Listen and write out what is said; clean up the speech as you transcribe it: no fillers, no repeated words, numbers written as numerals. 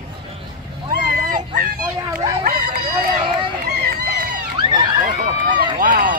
Oh yeah, right? Oh yeah, right? Oh yeah, right? Wow.